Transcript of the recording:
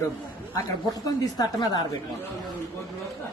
అక్కడ బుట్టతో తీసి తట్ట మీద ఆరబెట్టుకుంటాం.